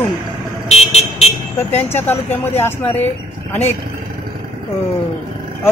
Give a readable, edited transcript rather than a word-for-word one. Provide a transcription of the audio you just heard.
तर त्यांच्या तालुक्यामध्ये असणारे अनेक.